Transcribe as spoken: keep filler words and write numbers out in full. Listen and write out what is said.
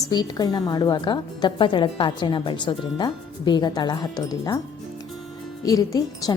ಸ್ವೀಟ್ಗಳನ್ನ ಮಾಡುವಾಗ ದಪ್ಪ ತಳದ ಪಾತ್ರೆನ ಬಳಸೋದ್ರಿಂದ ಬೇಗ ತಳ ಹತ್ತೋದಿಲ್ಲ. ಈ ರೀತಿ.